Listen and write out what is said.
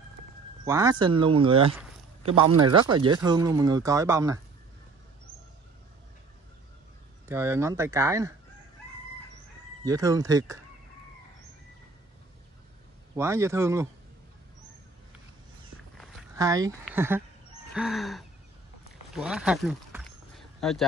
Quá xinh luôn mọi người ơi. Cái bông này rất là dễ thương luôn mọi người coi cái bông nè. Trời ơi, ngón tay cái nè. Dễ thương thiệt. Quá dễ thương luôn. Hay. Quá hay luôn.